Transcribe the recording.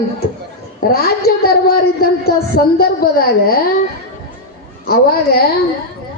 ಇತ್ತು. ರಾಜ್ಯ ದರ್ಬಾರ್ ಇದ್ದಂಥ ಸಂದರ್ಭದಾಗ ಅವಾಗ.